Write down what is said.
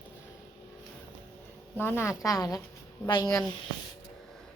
นอนหน้าตาเลยใบเงิน